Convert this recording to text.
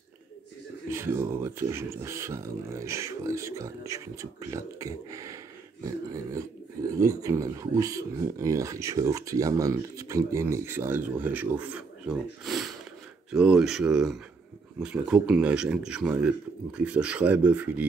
So, was soll ich denn das sagen? Ich weiß gar nicht, ich bin zu platt, gell? Mein Rücken, mein Husten. Ne? Ja, ich höre auf zu jammern, das bringt eh nichts, also hör ich auf. So, ich muss mal gucken, dass ich endlich mal einen Brief da schreibe für die.